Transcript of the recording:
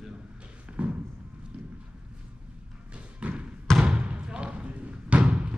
好球。